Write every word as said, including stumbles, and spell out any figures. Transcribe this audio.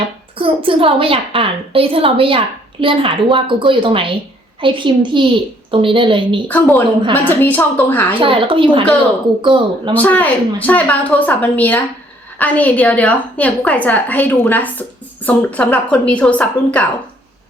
คือซึ่งถ้าเราไม่อยากอ่าน เอ้ยถ้าเราไม่อยากเลื่อนหาดูว่า Google อยู่ตรงไหน ให้พิมพ์ที่ตรงนี้ได้เลยนี่ ข้างบน ตรงหา มันจะมีช่องตรงหาอยู่ ใช่ แล้วก็พิมพ์หาได้เลย Google แล้วมันก็ ใช่ จะขึ้นมา ใช่บางโทรศัพท์มันมีนะอันนี้เดี๋ยวเดี๋ยวเนี่ยกูไก่จะให้ดูนะสสำสำหรับคนมีโทรศัพท์รุ่นเก่า